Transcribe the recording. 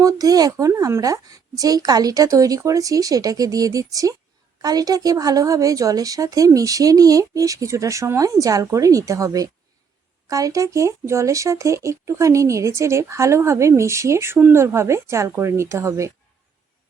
মধ্যে এখন আমরা যেই কালিটা তৈরি করেছি সেটাকে দিয়ে দিচ্ছি। কালিটাকে ভালোভাবে জলের সাথে মিশিয়ে নিয়ে বেশ কিছুটা সময় জাল করে নিতে হবে। কালিটাকে জলের সাথে একটুখানি নেড়েচেড়ে ভালোভাবে মিশিয়ে সুন্দরভাবে জাল করে নিতে হবে।